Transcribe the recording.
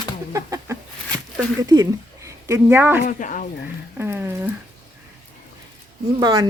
ต้นกระถิน กินยอด ก็จะเอาเหรอ เออ นี่บอล